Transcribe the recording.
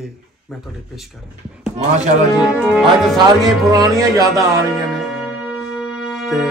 میں تہاڈے پیش کر رہیا۔ ماشاءاللہ جی، اج تاں ساریاں ہی پرانیاں یاداں آ رہیاں نیں۔ تے۔